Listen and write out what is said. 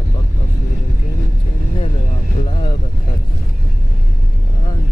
Bakasura.